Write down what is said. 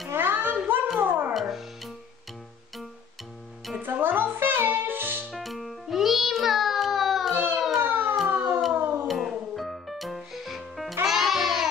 And one more. It's a little fish. Nemo! Nemo!